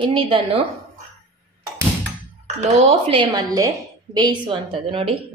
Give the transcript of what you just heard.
ಇನ್ನಿದನ್ನು low ಫ್ಲೇಮಲ್ಲೇ ಬೇಯಿಸುವಂಥದ್ದು ನೋಡಿ.